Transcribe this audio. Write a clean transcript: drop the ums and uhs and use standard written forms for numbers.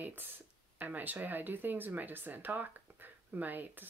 I might show you how I do things. We might just sit and talk. We might